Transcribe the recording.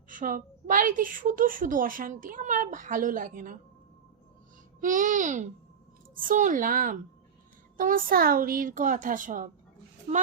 সব বাড়িতে শুধু শুধু অশান্তি, আমার ভালো লাগে না। হুম, শুনলাম তোমার সাউরির কথা সব।